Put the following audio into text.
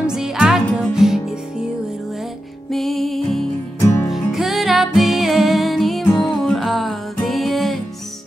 I know if you would let me. Could I be any more obvious?